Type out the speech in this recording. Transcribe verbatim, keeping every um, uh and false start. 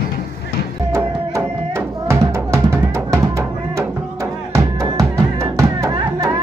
(no speech)